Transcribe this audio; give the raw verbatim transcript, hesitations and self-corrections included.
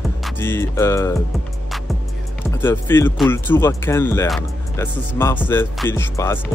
Die äh, viel Kultur kennenlernen. Das ist, macht sehr viel Spaß.